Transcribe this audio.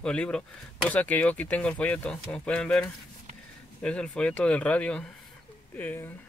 O libro. Cosa que yo aquí tengo el folleto, como pueden ver, es el folleto del radio.